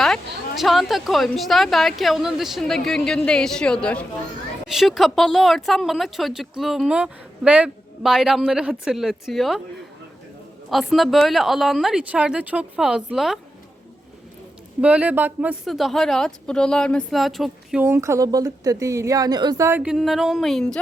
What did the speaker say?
Çanta koymuşlar. Belki onun dışında gün gün değişiyordur. Şu kapalı ortam bana çocukluğumu ve bayramları hatırlatıyor. Aslında böyle alanlar içeride çok fazla. Böyle bakması daha rahat. Buralar mesela çok yoğun, kalabalık da değil. Yani özel günler olmayınca.